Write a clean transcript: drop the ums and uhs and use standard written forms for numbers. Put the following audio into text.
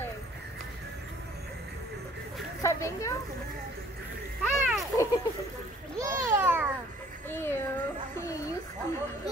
Try bingo? Hey! Yeah! Ew. You.